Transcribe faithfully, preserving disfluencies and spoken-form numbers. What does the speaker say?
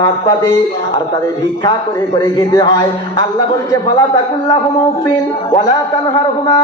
হাত পাতে, আর তাদের ভিক্ষা করে করে খেতে হয়। আল্লাহ বলছে, ফালা তাকুল্লাহুমা উফিন ওয়ালা তানহারহুমা।